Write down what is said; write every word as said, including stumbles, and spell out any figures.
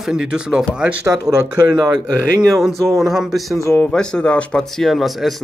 In die Düsseldorfer Altstadt oder Kölner Ringe und so und haben ein bisschen so, weißt du, da spazieren, was essen.